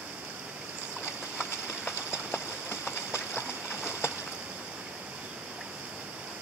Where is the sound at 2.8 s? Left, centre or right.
Right.